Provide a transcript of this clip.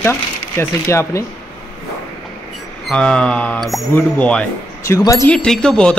कैसे किया आपने? हाँ, गुड बॉय। चीकू बाजी ये ट्रिक तो बहुत।